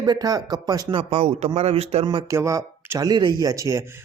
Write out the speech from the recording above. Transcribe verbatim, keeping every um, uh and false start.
બેઠા કપાસના ભાવ તમારા વિસ્તારમાં કેવા ચાલી રહ્યા છે?